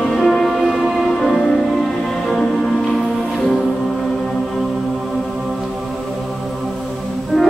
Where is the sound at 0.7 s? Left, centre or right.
Centre.